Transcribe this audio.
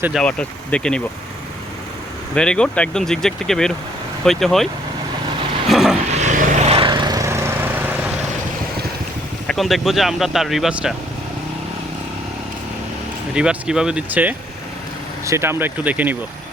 যাওয়াটা দেখে নিব। ভেরি গুড, একদম জিগজ্যাগ থেকে বের হইতে হয়। এখন দেখব যে আমরা তার রিভার্স কীভাবে দিচ্ছে সেটা আমরা একটু দেখে নিব।